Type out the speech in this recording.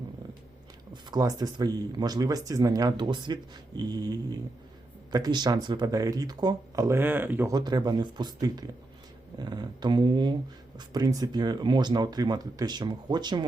Вкласти свої можливості, знання, досвід, і такий шанс випадає рідко, але його треба не впустити. Тому, в принципі, можна отримати те, що ми хочемо.